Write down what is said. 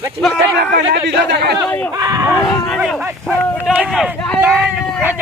પેલા બીજો.